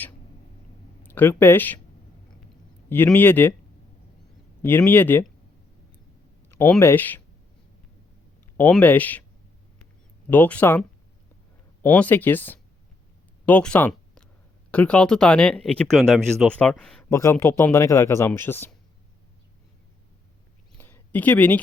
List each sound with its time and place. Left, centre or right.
1.0 s speech: centre
2.9 s speech: centre
4.6 s speech: centre
6.5 s speech: centre
8.5 s speech: centre
10.2 s speech: centre
13.4 s a sound: centre
14.7 s speech: centre
20.7 s a sound: centre